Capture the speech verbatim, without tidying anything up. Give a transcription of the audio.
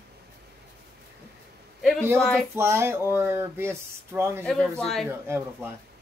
Be able Able to fly. to fly or be as strong as your favorite Able to fly. superhero. Able to fly.